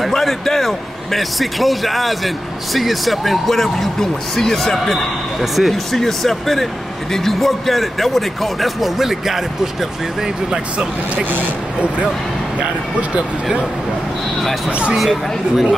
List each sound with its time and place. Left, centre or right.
0.0 s a man's voice: centre
5.4 s a man's voice: centre
5.9 s a man's voice: centre
10.5 s speech: right
12.5 s speech: right
14.7 s speech: right
15.0 s a man's voice: centre